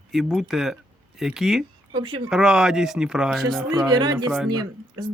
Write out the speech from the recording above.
І будьте які? В общем, Радісні, правильно, щасливі, правильно, радісні, правильно.